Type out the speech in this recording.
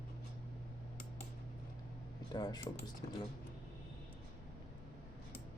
এটা সবুজ দিয়ে দিলাম।